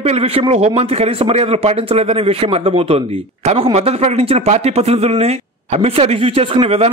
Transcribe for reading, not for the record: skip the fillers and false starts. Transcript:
విషయంలో హోంమంత్రి కనీస మర్యాదలు పాటించలేదనే విషయం అర్థమవుతోంది. తమకు మద్దతు ప్రకటించిన పార్టీ ప్రతినిధుల్ని అమిత్ షా రిసీవ్ చేసుకునే విధానం.